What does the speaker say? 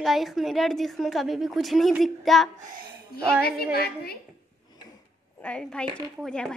Guys mirror जिसमें कभी भी कुछ नहीं दिखता। और भाई चुप हो जाए भाई।